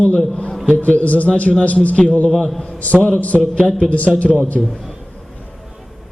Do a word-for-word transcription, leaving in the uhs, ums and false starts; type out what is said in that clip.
Як зазначив наш міський голова, сорок, сорок п'ять, п'ятдесят років.